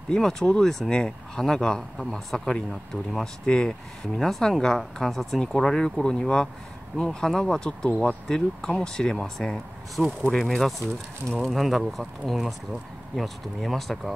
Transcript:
で、今ちょうどですね、花が真っ盛りになっておりまして、皆さんが観察に来られる頃にはもう花はちょっと終わってるかもしれません。すごくこれ目立つのなんだろうかと思いますけど、今ちょっと見えましたか？